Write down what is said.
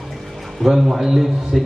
Wal muallif.